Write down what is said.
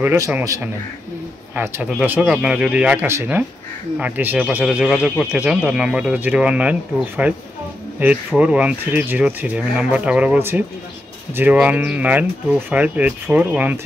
হলেও সমস্যা নেই। আচ্ছা, তো দর্শক আপনারা যদি আকাশে না আকাশে আপনার সাথে যোগাযোগ করতে চান, তার নাম্বারটা 01925841303। আমি নাম্বারটা আবারও বলছি, 019258413।